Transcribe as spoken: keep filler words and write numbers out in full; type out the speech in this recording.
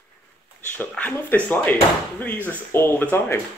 Shut. I love this light. I really use this all the time.